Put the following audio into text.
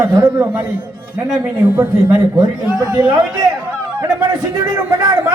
ધડબલો મારી નનામીની ઉપરથી, મારી ઘોરીની ઉપરથી લાવજે અને મને સિંધડીનું મનાણ.